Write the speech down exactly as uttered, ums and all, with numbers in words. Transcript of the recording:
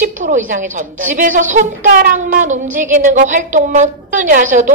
십 퍼센트 이상의 전달. 집에서 손가락만 움직이는 거 활동만 꾸준히 하셔도.